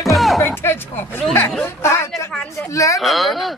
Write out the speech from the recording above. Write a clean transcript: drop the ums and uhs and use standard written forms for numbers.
बैठे छो। रुक, रुक, खान दे, खान दे। ले ना, ले ना।